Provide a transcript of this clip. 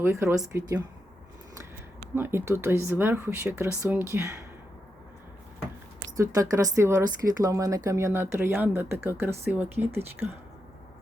Нових розквітів. Ну і тут ось зверху ще красуньки. Тут так красиво розквітла у мене кам'яна троянда, така красива квіточка.